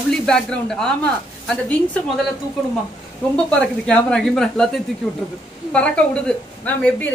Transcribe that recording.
Lovely background. ஆமா, அந்த விங்ஸை முதல்ல தூக்கணுமா, ரொம்ப பறக்குது கேமரா கிமரா எல்லாத்தையும் தூக்கி விட்டுருது, பறக்க விடுது. மேம் எப்படி?